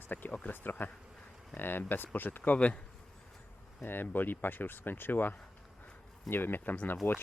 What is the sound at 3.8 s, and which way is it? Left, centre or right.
Speech, left.